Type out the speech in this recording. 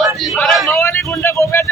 अरे मवाली गुंड गोप्याच्या.